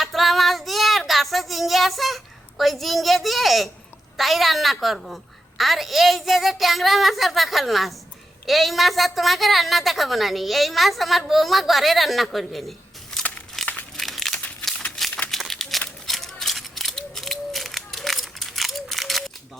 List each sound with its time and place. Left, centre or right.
0.0 s child singing: centre
4.2 s a woman's voice: centre
13.6 s crumpling: centre
14.8 s a sound: centre
15.3 s crumpling: centre
16.0 s a sound: centre